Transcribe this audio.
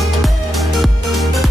(no speech)